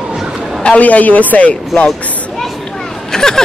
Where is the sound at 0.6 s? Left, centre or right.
Left.